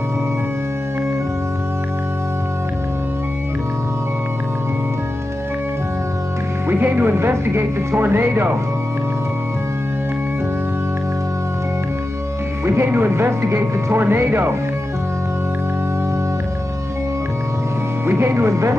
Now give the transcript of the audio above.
We came to investigate the tornado. We came to investigate the tornado. We came to investigate.